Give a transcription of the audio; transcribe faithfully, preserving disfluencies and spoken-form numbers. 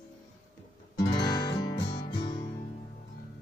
(no speech)